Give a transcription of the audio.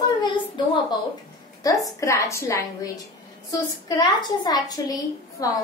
We'll know about the Scratch language. So Scratch is actually found.